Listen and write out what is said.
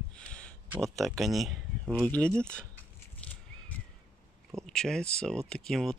Вот так они выглядят. Получается вот таким вот.